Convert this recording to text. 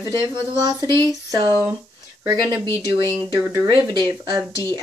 Derivative of the velocity, so we're going to be doing the derivative of dx.